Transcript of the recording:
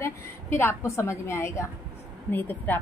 हैं, फिर आपको समझ में आएगा, नहीं तो फिर आप।